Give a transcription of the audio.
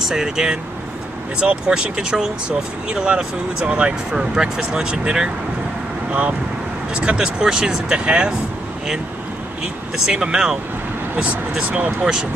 Say it again. It's all portion control. So if you eat a lot of foods on like for breakfast, lunch, and dinner, just cut those portions into half and eat the same amount into smaller portions.